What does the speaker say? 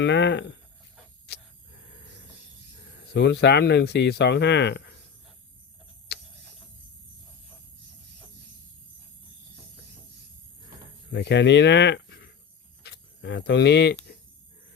นะ 031425ได้แค่นี้นะ ตรงนี้